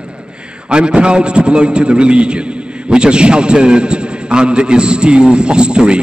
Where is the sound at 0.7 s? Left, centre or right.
Right.